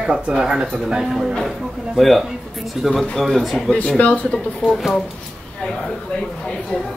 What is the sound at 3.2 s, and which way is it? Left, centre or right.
Speech, centre.